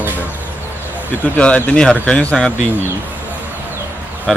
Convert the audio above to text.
Itu saat ini harganya sangat tinggi.